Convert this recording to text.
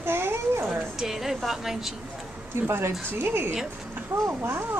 Today, or? I did. I bought my Jeep. You bought a Jeep? Yep. Oh, wow.